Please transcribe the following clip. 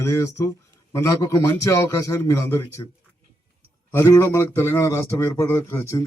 తెలియజేస్తూ, మరి నాకు ఒక మంచి అవకాశాన్ని మీరు అందరు ఇచ్చారు. అది కూడా మనకు తెలంగాణ రాష్ట్రం ఏర్పడడానికి వచ్చింది.